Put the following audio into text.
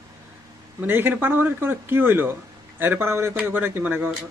মানে এইখানে পারাপারের করে কি হইলো? এর পারাপারি করে করে কি মানে?